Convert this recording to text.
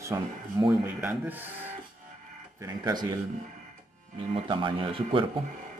Son muy muy grandes, tienen casi el mismo tamaño de su cuerpo.